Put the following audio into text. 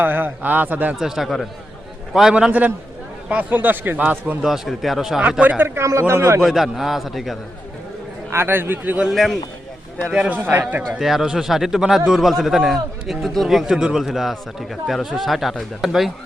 আচ্ছা দেন, চেষ্টা করেন। কয় মন আনছিলেন? 5 মণ 10 কেজি। 5 মণ 10 কেজি, 1380 টাকা। 89 দেন। আচ্ছা ঠিক আছে। 28 বিক্রি করলাম 1360 টাকা। 1360, একটু মানে দুর্বল ছিল তাই না? একটু দুর্বল ছিল। আচ্ছা ঠিক আছে, 1360 28 দেন ভাই।